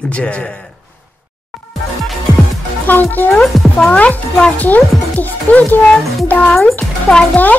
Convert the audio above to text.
Jai. Thank you for watching this video. Don't forget.